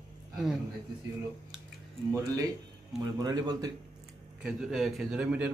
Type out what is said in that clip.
আর এখন খাইতেছি হলো মুরলি। মুরলি বলতে খেজুরের মিঠের।